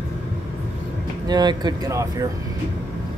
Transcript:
Yeah, I could get off here.